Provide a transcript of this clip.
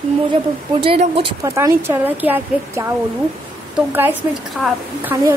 मुझे ना कुछ पता नहीं चल रहा कि आज मैं क्या बोलूँ। तो गाइस मैं खाने।